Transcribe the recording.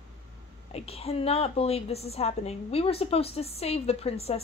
I cannot believe this is happening. We were supposed to save the princess.